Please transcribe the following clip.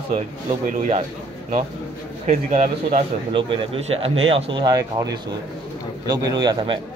ဆိုလုပ်ပေးလို့ရတယ်နော်။ Crazy color ပဲဆိုးထားဆိုမလုပ်ပေးနဲ့။ပြီးလို့ရှိရင်အမဲရောင်ဆိုးထားတဲ့ခေါင်းတွေဆိုလုပ်ပေးလို့ရတယ်ဒါပေမဲ့။